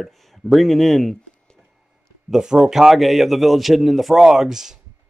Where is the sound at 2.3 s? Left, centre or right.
Centre.